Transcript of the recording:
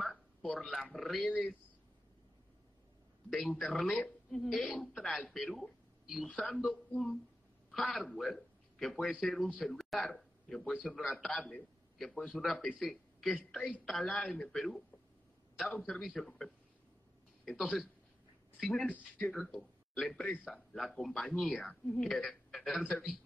Por las redes de internet, entra al Perú y usando un hardware que puede ser un celular, que puede ser una tablet, que puede ser una PC, que está instalada en el Perú, da un servicio en Perú. Entonces, si bien es cierto, la empresa, la compañía que da el servicio.